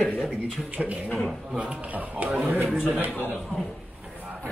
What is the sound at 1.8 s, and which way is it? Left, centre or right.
Speech, right.